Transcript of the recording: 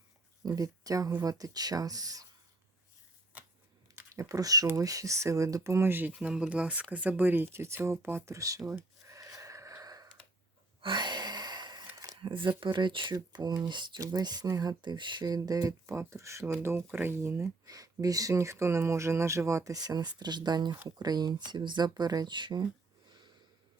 Відтягувати час. Я прошу вищі сили, допоможіть нам, будь ласка, заберіть цього Патрушева. Ой. Заперечую повністю весь негатив, що йде від Патрушева до України. Більше ніхто не може наживатися на стражданнях українців. Заперечую.